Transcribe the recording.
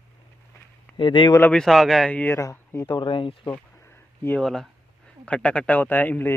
ये दही वाला भी साग है, ये रहा, ये तोड़ रहे हैं इसको। ये वाला खट्टा खट्टा होता है, इमली।